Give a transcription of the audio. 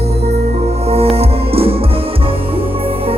(no speech)